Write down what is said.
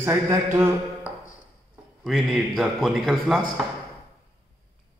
Beside that, we need the conical flask.